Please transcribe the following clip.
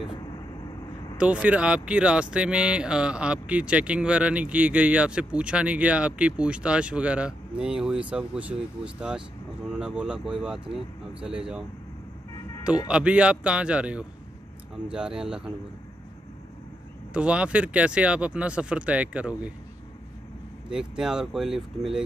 तो फिर आपकी रास्ते में आपकी चेकिंग वगैरह नहीं की गई, आपसे पूछा नहीं गया, आपकी पूछताछ वगैरह? नहीं हुई, सब कुछ हुई पूछताछ और उन्होंने बोला कोई बात नहीं, अब चले जाओ। तो अभी आप कहाँ जा रहे हो? हम जा रहे हैं लखनपुर। तो वहाँ फिर कैसे आप अपना सफ़र तय करोगे? देखते हैं अगर कोई लिफ्ट मिलेगी।